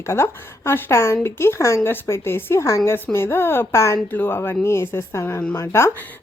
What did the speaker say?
కదా, ఆ స్టాండ్కి హ్యాంగర్స్ పెట్టేసి హ్యాంగర్స్ మీద ప్యాంట్లు అవన్నీ వేసేస్తాను అనమాట.